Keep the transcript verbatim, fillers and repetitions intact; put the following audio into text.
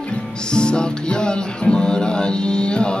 الساقية الحمرانية.